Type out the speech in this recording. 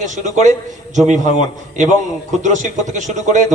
শুরু করে জমি ভাঙন এবং ক্ষুদ্র শিল্প থেকে শুরু করে।